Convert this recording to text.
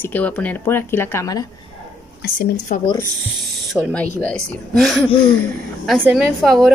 Así que voy a poner por aquí la cámara. Haceme el favor, Solmari iba a decir. Haceme el favor.